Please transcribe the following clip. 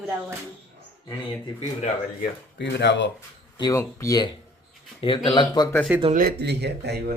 પીવરાવવાનું. એણીએથી પીવરાવે લ્યો, પીવરાવો કેવું પીએ. એ તો લગભગ તો સીધું લેટલી હે.